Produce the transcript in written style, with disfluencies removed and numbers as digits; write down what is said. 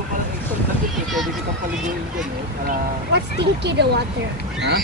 Pwede kitang paliguin dyan eh. Para What's stinky the water? Ha?